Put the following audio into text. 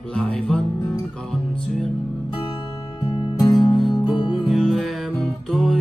Lại vẫn còn duyên, cũng như em tôi.